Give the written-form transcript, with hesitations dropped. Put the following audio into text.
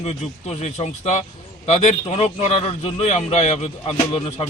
যুক্ত সেই সংস্থা, তাদের টনক নড়ানোর জন্যই আমরা এই আন্দোলনে।